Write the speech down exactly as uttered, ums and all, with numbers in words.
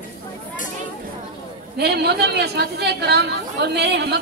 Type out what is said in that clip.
मेरे मोहतरम असातिज़ा कराम और मेरे हम।